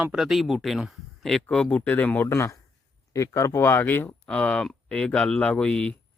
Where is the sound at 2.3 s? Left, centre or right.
Left.